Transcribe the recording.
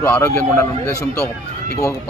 ఆరోగ్యంగా ఉండాలనే ఉద్దేశంతో ఇక ఒక